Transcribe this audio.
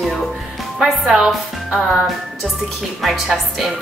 Do myself, just to keep my chest in.